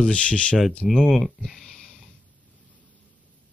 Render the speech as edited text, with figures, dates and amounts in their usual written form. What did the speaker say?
Защищать, ну.